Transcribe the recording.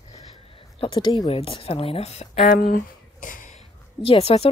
Lots of D words, funnily enough. Yeah, so I thought